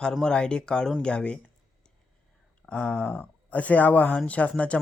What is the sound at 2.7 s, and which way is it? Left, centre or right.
Speech, centre.